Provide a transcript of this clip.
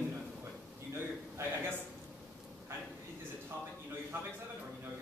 Do you know your, I guess, is it topic, you know your topic 7 or you know your